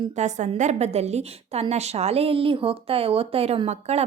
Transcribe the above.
ಇಂಥ ಸಂದರ್ಭದಲ್ಲಿ ತನ್ನ ಶಾಲೆಯಲ್ಲಿ ಓದ್ತಾ ಇರೋ ಮಕ್ಕಳ.